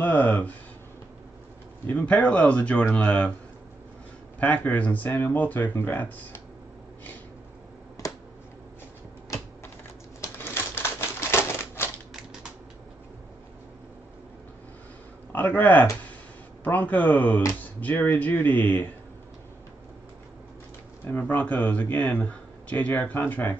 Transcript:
Love. Even parallels of Jordan Love. Packers and Samuel Moulter, congrats. Autograph. Broncos, Jerry Jeudy. Denver Broncos, again, JJR contract.